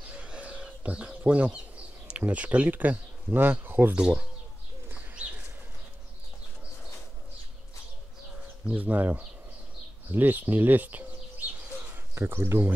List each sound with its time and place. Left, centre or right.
0.0 s bird: centre
2.0 s speech: right
3.9 s speech: centre
8.6 s speech: right
11.9 s speech: right